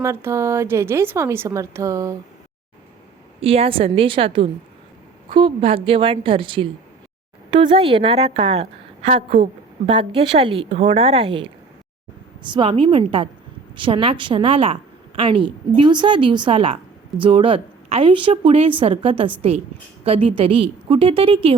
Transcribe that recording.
समर्थ, जय जय स्वामी समर्थ. या संदेशातून खूप भाग्यवान ठरशील. तुझा येणारा काळ हा खूप भाग्यशाली होणार आहे. स्वामी म्हणतात, क्षणाक्षणाला आणि दिवसादिवसाला जोडत आयुष्य पुढे सरकत असते. कधीतरी कुठेतरी.